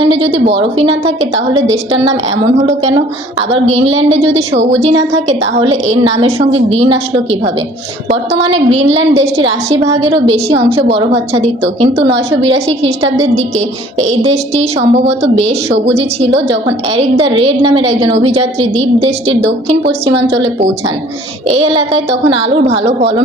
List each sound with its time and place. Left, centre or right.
0.0 s a sound: right
0.3 s a woman's voice: right
0.5 s a woman's voice: right
1.0 s a woman's voice: right
1.7 s a woman's voice: right
3.8 s a woman's voice: right
5.5 s a woman's voice: right
8.1 s a woman's voice: right
9.2 s a woman's voice: right
12.1 s a woman's voice: right
14.0 s a woman's voice: right
20.1 s a woman's voice: right
21.4 s a woman's voice: right